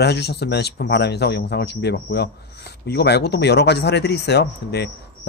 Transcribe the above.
해주셨으면 싶은 바람에서 영상을 준비해봤고요. 이거 말고도 뭐 여러 가지 사례들이 있어요. 근데.